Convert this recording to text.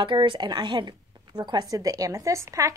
And I had requested the amethyst pack.